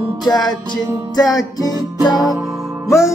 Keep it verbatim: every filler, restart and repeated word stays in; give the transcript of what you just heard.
Puncak cinta kita.